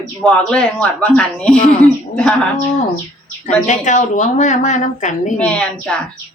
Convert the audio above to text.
บอกเลยงวดว่างหันนี้ จ้า โอ้ กันแต่เก่าดวงมานำกันเลย แม่นจ้ะ